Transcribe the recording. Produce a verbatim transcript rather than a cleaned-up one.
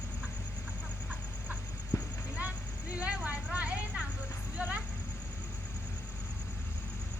Ila ni lai wai ra e nang do su yo la.